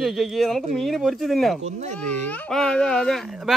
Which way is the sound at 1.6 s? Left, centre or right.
Right.